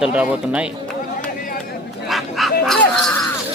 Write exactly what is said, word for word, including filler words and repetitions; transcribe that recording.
రాబోతున్నాయి.